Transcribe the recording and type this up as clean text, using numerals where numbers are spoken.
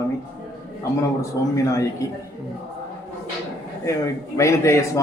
ಅಮ್ಮನವರು ಸೌಮ್ಯನಾಯಕಿ, ವೈನತೇಯ ಸ್ವಾಮಿ.